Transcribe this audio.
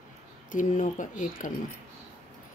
तीनों का एक करना।